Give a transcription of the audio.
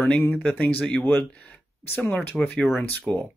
Learning the things that you would, similar to if you were in school.